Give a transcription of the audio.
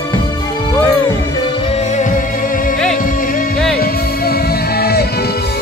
Hey! Hey!